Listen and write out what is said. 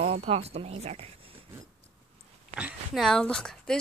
Pasta Mazer. Now look, this.